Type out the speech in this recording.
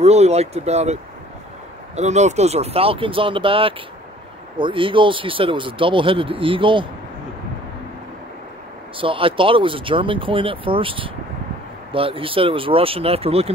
Really liked about it. I don't know if those are falcons on the back or eagles. He said it was a double-headed eagle. So I thought it was a German coin at first, but he said it was Russian after looking.